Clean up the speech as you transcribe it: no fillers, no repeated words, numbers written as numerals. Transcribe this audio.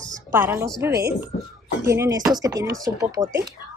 Para los bebés, tienen estos que tienen su popote.